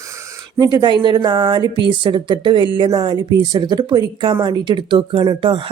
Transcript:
എന്നിട്ട് ഇതാ ഇന്നൊരു 4 പീസ് എടുത്തിട്ട്, വലിയ 4 പീസ് എടുത്തിട്ട് പൊരിക്കാൻ വേണ്ടിയിട്ട് എടുത്ത് വെക്കുകയാണ് കേട്ടോ.